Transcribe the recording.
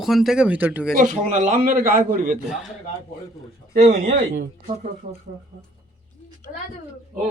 ওখান থেকে ভিতর ঢুকেছে। ও সবনা লাম মেরে গায়ে পড়বে তো। এই।